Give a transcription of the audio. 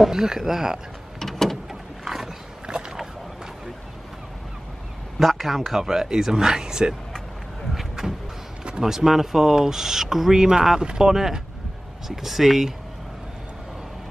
Look at that. That cam cover is amazing. Nice manifold, screamer out the bonnet, so you can see.